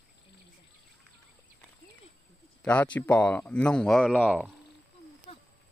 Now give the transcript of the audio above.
Cas ho tsis pom noog los?